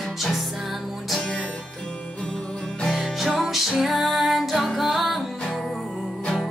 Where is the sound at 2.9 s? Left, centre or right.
Centre.